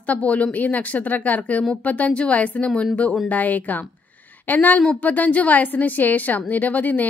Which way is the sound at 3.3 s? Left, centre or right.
Left.